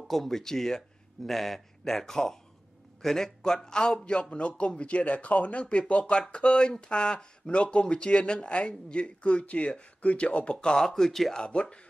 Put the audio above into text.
គមវិជ្ជាណែដែលខុសឃើញទេគាត់អោបយកមនោគមវិជ្ជាដែលខុសហ្នឹងពីព្រោះគាត់ឃើញថាមនោគមវិជ្ជាហ្នឹងឯងគឺជាឧបករណ៍គឺជាអាវុធ។